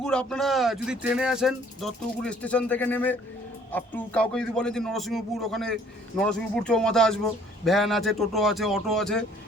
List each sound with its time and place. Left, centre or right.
0.0 s speech: centre